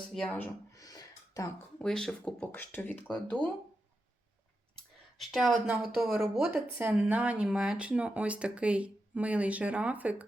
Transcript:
В'яжу. Так, вишивку поки що відкладу. Ще одна готова робота — це на Німеччину. Ось такий милий жирафик.